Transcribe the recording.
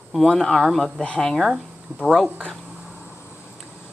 One arm of the hanger broke.